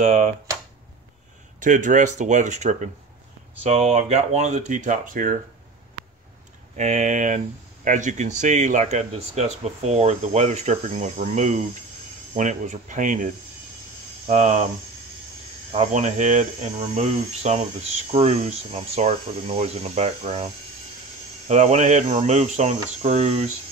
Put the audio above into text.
To address the weather stripping. So I've got one of the Teetops here, and as you can see, like I discussed before, the weather stripping was removed when it was painted. I went ahead and removed some of the screws, and I'm sorry for the noise in the background. But I went ahead and removed some of the screws.